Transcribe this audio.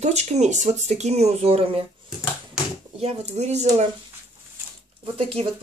Точками и с вот с такими узорами. Я вот вырезала вот такие вот.